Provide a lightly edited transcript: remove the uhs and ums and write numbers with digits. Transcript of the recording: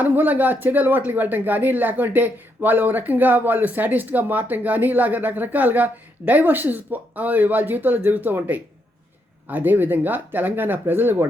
మూలంగా చెడు అలవాట్లకు వెళ్ళటం కానీ, లేకుంటే వాళ్ళు ఒక రకంగా వాళ్ళు శాడిస్ట్గా మారటం కానీ, ఇలాగ రకరకాలుగా డైవర్షన్స్ వాళ్ళ జీవితంలో జరుగుతూ ఉంటాయి. అదేవిధంగా తెలంగాణ ప్రజలు కూడా.